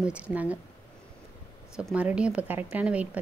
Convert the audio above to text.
வச்சுருந்தாங்க. ஸோ மறுபடியும் இப்போ கரெக்டான வெயிட்.